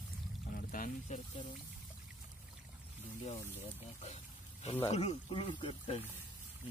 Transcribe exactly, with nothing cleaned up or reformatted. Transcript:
हमारे तान सरकार ढूंढिया वाले अदा। कुलुल कुलुल करता है।